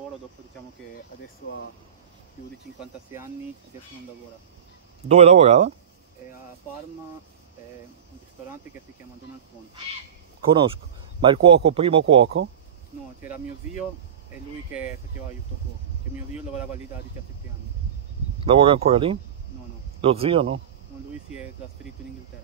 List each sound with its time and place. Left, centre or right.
2.8 s speech: centre
5.0 s speech: centre
11.1 s speech: centre
18.4 s speech: centre